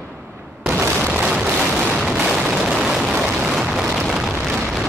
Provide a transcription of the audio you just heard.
(no speech)